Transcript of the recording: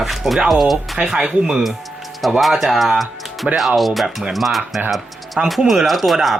ผมจะเอาคล้ายๆคู่มือ แต่ว่าจะไม่ได้เอาแบบเหมือนมากนะครับ ตามคู่มือแล้วตัวดาบ